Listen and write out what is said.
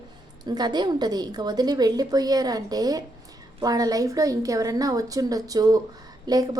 ఇంకా అదే ఉంటుంది. ఇంకా వదిలి వెళ్ళిపోయారంటే వాళ్ళ లైఫ్లో ఇంకెవరన్నా వచ్చి ఉండొచ్చు, లేకపోతే.